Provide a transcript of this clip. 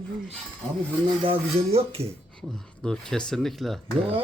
Abi bundan daha güzeli yok ki. Dur, kesinlikle. Yok.